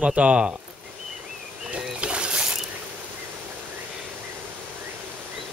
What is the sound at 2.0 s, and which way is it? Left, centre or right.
Boat, right.